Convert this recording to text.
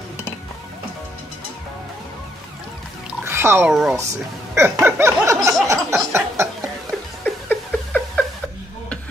Colorossi.